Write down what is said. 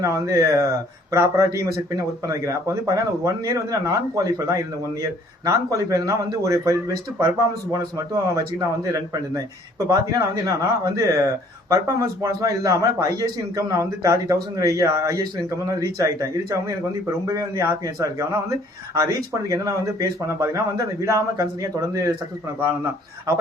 நான் வந்து ப்ராப்பராக டீமை செட் பண்ணி ஒர்க் பண்ண வைக்கிறேன். அப்போ வந்து பார்த்தீங்கன்னா ஒரு ஒன் இயர் வந்து நான் நான் குவாலிஃபை தான் இருந்தேன். ஒன் இயர் நான் குவாலிஃபைனா வந்து ஒரு best performance bonus மட்டும் வச்சுக்கிட்டு நான் வந்து ரன் பண்ணிருந்தேன். இப்போ பார்த்தீங்கன்னா நான் வந்து என்னன்னா வந்து பர்ஃபார்மன்ஸ் போனஸ்லாம் இல்லாமல் இப்போ ஹையஸ்ட் இன்கம் நான் வந்து 30,000 ஹையஸ்ட் இன்கம் வந்து ரீச் ஆகிட்டேன். ரீச் ஆகும்போது எனக்கு வந்து இப்போ ரொம்பவே வந்து ஹாப்பினஸாக இருக்கு. ஆனால் வந்து ரீச் பண்ணுறதுக்கு என்ன வந்து ஃபேஸ் பண்ண பார்த்தீங்கன்னா வந்து அந்த விடாம கன்சிஸ்டன்சியாக தொடர்ந்து சக்ஸஸ் பண்ண காரணம் தான்.